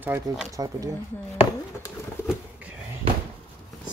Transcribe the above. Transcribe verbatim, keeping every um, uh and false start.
Type of type of deal. Mm-hmm. Okay.